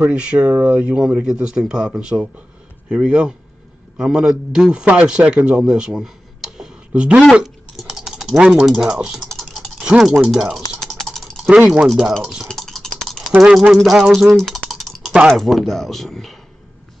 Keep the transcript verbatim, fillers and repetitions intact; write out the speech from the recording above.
Pretty sure uh, you want me to get this thing popping, so here we go. I'm gonna do five seconds on this one. Let's do it. One one thousand, two one thousand, three one thousand, four one thousand, five one thousand.